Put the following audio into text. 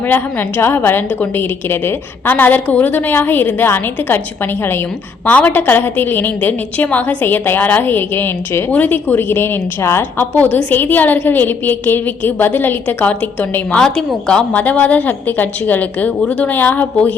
தமிழகம் நன்றாக வளர்ந்து கொண்டு இருக்கிறது. நான் அதற்கு உறுதுணையாக இருந்து அனைத்து கட்சி பணிகளையும் மாவட்ட கழகத்தில் இணைந்து நிச்சயமாக செய்ய தயாராக இருக்கிறேன் என்று உறுதி கூறுகிறேன் என்றார். அப்போது செய்தியாளர்கள் எழுப்பிய கேள்விக்கு பதில் அளித்த கார்த்திக் தொண்டைமான், அதிமுக மதவாத சக்தி கட்சிகளுக்கு உறுதுணையாக போகிறது.